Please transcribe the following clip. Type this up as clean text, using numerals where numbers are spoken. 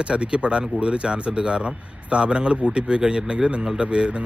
ചതിക്കപ്പെടാൻ കൂടുതൽ ചാൻസ് ഉണ്ട്. കാരണം സ്ഥാപനങ്ങൾ പൂട്ടിപ്പോയി കഴിഞ്ഞിട്ടുണ്ടെങ്കിൽ നിങ്ങളുടെ